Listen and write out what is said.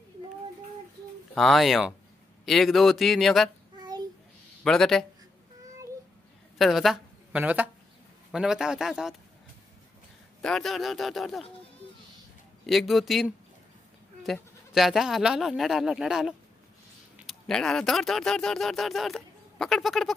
हाँ, यो। एक, दो, तीन, यो कर। बड़ कटे। चल बता, मने बता, मने बता, बता, बता, बता। दौड़, दौड़, दौड़, दौड़, दौड़, दौड़। एक, दो, तीन। जा, जा, जा, हालो, हालो, नेड़ा हालो, नेड़ा हालो। नेड़ा हालो, दौड़, दौड़, दौड़। पकड़, पकड़, पकड़।